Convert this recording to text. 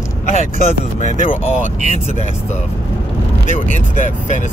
I had cousins, man. They were all into that stuff. They were into that fantasy.